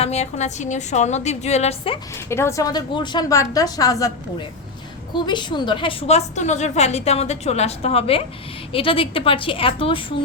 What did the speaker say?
আমি এখন আছি নিউ স্বর্ণদ্বীপ জুয়েলার্সে। এটা হচ্ছে আমাদের গুলশান বাড্ডা শাহজাদপুরে। খুবই সুন্দর। হ্যাঁ, সুবাস্তু নজর ভ্যালিতে আমাদের চলে আসতে হবে। এটা দেখতে পাচ্ছি এত সুন্দর।